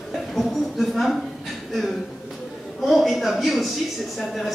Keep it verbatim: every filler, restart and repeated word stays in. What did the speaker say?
Beaucoup de femmes euh, ont établi aussi, c'est intéressant.